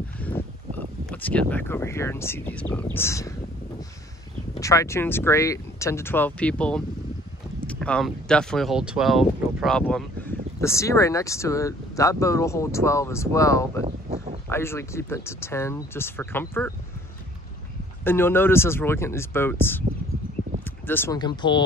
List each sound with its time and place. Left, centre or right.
0.2 s a sound: centre
1.1 s speech: centre
4.6 s speech: centre
13.8 s a sound: right
14.5 s speech: centre
18.0 s speech: centre
20.8 s speech: centre